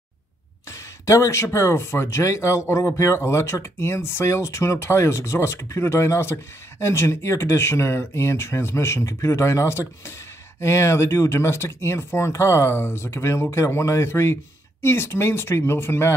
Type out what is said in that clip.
Derek Shapiro for JL Auto Repair, Electric and Sales, Tune-Up Tires, Exhaust, Computer Diagnostic, Engine, Air Conditioner, and Transmission, Computer Diagnostic. And they do domestic and foreign cars. The conveniently located at 193 East Main Street, Milford, Mass.